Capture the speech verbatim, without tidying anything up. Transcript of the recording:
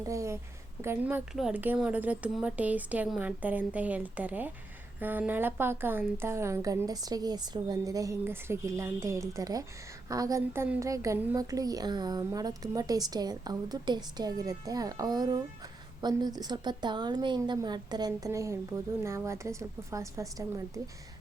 ಅಂದರೆ ಗಂಡು ಮಕ್ಕಳು ಅಡುಗೆ ಮಾಡಿದ್ರೆ ತುಂಬ ಟೇಸ್ಟಿಯಾಗಿ ಮಾಡ್ತಾರೆ ಅಂತ ಹೇಳ್ತಾರೆ. ನಳಪಾಕ ಅಂತ ಗಂಡಸರಿಗೆ ಹೆಸರು ಬಂದಿದೆ, ಹೆಂಗಸರಿಗಿಲ್ಲ ಅಂತ ಹೇಳ್ತಾರೆ. ಹಾಗಂತಂದರೆ ಗಂಡು ಮಕ್ಕಳು ಮಾಡೋದು ತುಂಬ ಟೇಸ್ಟಿಯಾಗಿ, ಹೌದು ಟೇಸ್ಟಿಯಾಗಿರುತ್ತೆ. ಅವರು ಒಂದು ಸ್ವಲ್ಪ ತಾಳ್ಮೆಯಿಂದ ಮಾಡ್ತಾರೆ ಅಂತಲೇ ಹೇಳ್ಬೋದು. ನಾವಾದರೆ ಸ್ವಲ್ಪ ಫಾಸ್ಟ್ ಫಾಸ್ಟಾಗಿ ಮಾಡ್ತೀವಿ.